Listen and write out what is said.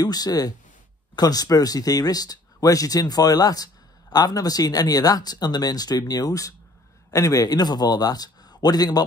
You say? Conspiracy theorist. Where's your tinfoil hat? I've never seen any of that on the mainstream news. Anyway, enough of all that. What do you think about